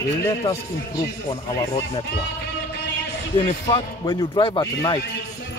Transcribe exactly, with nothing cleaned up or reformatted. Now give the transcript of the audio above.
Let us improve on our road network. In fact, when you drive at night,